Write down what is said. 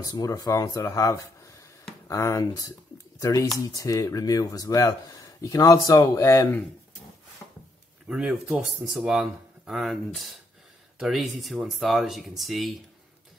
Some other phones that I have, and they're easy to remove as well. You can also remove dust and so on, and they're easy to install, as you can see.